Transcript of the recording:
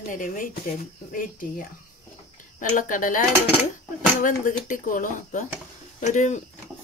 നേരം വെയിറ്റ് ചെയ്യാം. വെള്ളക്കടലായതുകൊണ്ട് പെട്ടെന്ന് വെന്ത് കിട്ടിക്കോളും. അപ്പം ഒരു